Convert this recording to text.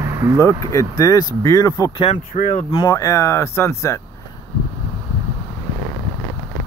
Look at this beautiful chemtrail sunset.